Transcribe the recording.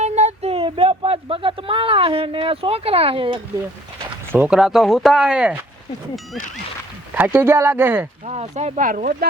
નથી, બે પાંચ ભગત માળા હે ને છોકરા હે એક બે. છોકરા તો હુતા હે, થાકી ગયા લાગે હે. હા સાહેબ, આ રોદા.